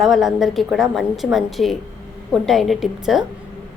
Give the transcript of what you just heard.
వాళ్ళందరికీ కూడా మంచి మంచి ఉంటాయండి టిప్స్.